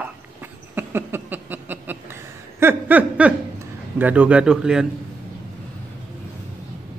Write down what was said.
Gaduh-gaduh kalian.